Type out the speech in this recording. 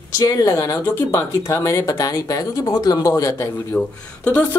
Chain लगाना, जो कि बाकी था, मैंने बता नहीं पाया क्योंकि बहुत लंबा हो जाता है वीडियो। तो दोस्तों।